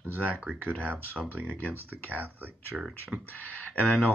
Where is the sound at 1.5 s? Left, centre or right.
Right.